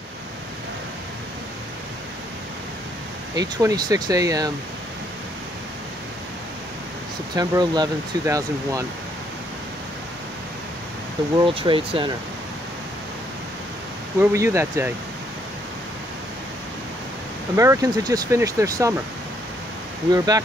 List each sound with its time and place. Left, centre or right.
3.3 s speech: centre
7.3 s speech: centre
11.3 s speech: right
14.2 s speech: centre
17.6 s speech: centre
20.1 s speech: centre